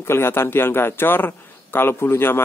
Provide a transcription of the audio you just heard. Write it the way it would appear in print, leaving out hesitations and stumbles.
Kelihatan dia gacor. Kalau bulunya